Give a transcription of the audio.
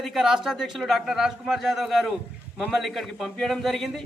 వేదిక రాష్ట్ర అధ్యక్షులు డాక్టర్ రాజ్ కుమార్ జాదవ్ గారు మమ్మల్ని ఇక్కడికి పంపించడం జరిగింది.